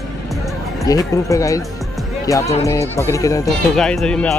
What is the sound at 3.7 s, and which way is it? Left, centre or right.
Speech, centre.